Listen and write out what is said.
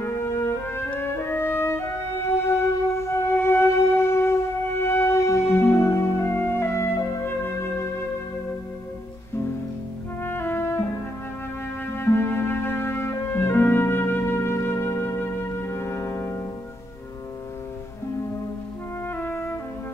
(no speech)